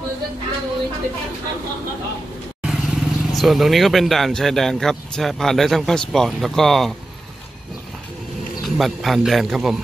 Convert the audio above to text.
ส่วนตรงนี้ก็เป็นด่านชายแดนครับใช้ผ่านได้ทั้งพาสปอร์ตแล้วก็ บัตรผ่านแดนครับผม